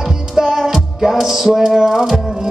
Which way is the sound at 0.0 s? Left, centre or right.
Centre.